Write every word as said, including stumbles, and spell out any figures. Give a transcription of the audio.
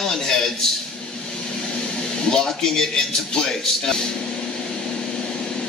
Allen heads, locking it into place. Now,